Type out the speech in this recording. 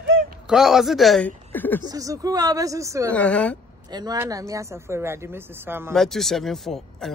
Kɔ ɔse dɛn? Susukuruwa wobɛsusu no. Ɛno ara na me asafo Awurade mɛsusu ama. Matthew 7:4.